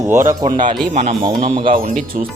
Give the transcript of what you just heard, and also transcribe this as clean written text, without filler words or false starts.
ఓరకుండాలి, మనం మౌనముగా ఉండి చూస్తూ.